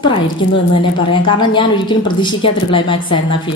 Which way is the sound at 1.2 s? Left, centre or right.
Centre.